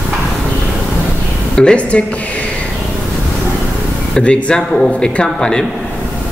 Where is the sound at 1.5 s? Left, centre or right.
Centre.